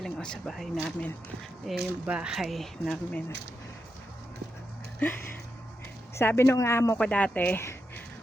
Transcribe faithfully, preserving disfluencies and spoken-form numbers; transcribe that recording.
Galing ako sa bahay namin. Eh, yung bahay namin. Sabi nung amo ko dati,